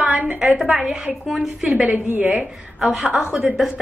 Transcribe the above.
طبعا تبعي حيكون في البلدية، أو حاخذ الدفتر.